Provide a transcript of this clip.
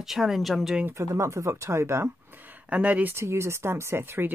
Challenge I'm doing for the month of October, and that is to use a stamp set 3